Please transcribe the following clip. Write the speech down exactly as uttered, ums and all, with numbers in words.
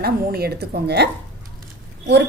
மூணு எடுத்துக்கோங்க. ஒரு.